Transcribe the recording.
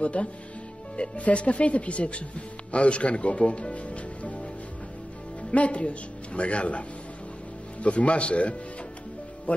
Θες καφέ ή θα πιεις έξω; Α, δεν σου κάνει κόπο. Μέτριος. Μεγάλα. Το θυμάσαι, ε;